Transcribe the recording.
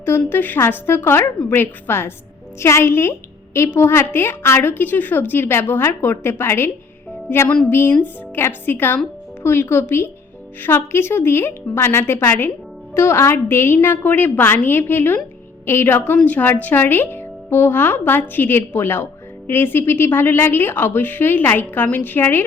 অত্যন্ত স্বাস্থ্যকর ব্রেকফাস্ট। চাইলে এই পোহাতে আরও কিছু সবজির ব্যবহার করতে পারেন, যেমন বিনস, ক্যাপসিকাম, ফুলকপি, সব কিছু দিয়ে বানাতে পারেন। তো আর দেরি না করে বানিয়ে ফেলুন এই রকম ঝরঝরে পোহা বা চিড়ের পোলাও। রেসিপিটি ভালো লাগলে অবশ্যই লাইক, কমেন্ট, শেয়ারের।